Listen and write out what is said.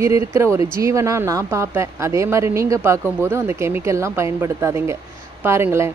இருக்கிற ஒரு ஜீவனாக நான் பார்ப்பேன். அதே மாதிரி நீங்கள் பார்க்கும்போதும் அந்த கெமிக்கல்லாம் பயன்படுத்தாதீங்க. பாருங்களேன்.